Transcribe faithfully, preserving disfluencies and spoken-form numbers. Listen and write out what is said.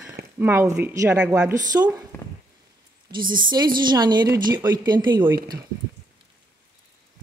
Malwee, Jaraguá do Sul, dezesseis de janeiro de oitenta e oito.